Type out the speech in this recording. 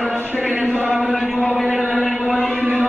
Qui a toujours l'avantage du voie.